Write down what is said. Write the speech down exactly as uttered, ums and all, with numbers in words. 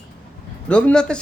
রবীন্দ্রনাথের।